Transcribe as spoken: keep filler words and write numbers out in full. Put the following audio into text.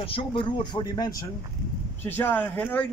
Zo beroerd voor die mensen. Ze zagen geen uit.